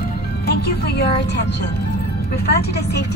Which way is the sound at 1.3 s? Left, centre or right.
Left.